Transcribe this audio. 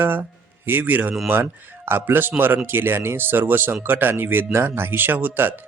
हे वीर हनुमान, आपलं स्मरण केल्याने सर्व संकट आणि वेदना नाहीशा होतात.